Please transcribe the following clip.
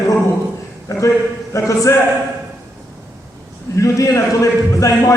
Роботу. Так оце людина, коли займає.